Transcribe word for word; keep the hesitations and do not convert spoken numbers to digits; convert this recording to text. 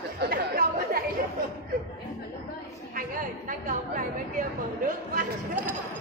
Đang công ở đây. Thành ơi, đang công này bên kia mở nước quá.